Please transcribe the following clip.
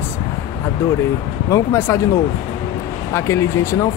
Adorei. Vamos começar de novo. Aquele dia a gente não